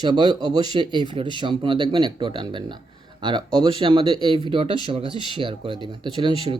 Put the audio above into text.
সবাই অবশ্যই এই ভিডিওটি সম্পূর্ণ দেখবেন, একটুও টানবেন না। আর অবশ্যই আমাদের এই ভিডিওটা সবার কাছে শেয়ার করে দিবেন। তো চলুন শুরু।